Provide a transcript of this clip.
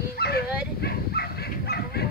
Good.